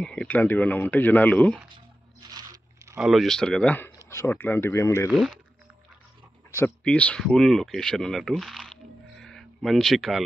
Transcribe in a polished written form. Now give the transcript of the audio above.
ఇట్లాంటివి ఏమైనా ఉంటే జనాలు ఆలోచిస్తారు కదా. సో అట్లాంటివి ఏం లేదు. It's a peaceful location అన్నట్టు, మంచి కాలం.